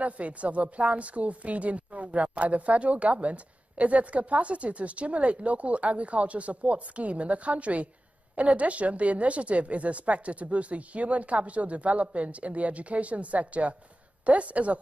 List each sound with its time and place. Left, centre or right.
0.0 s a woman's voice: right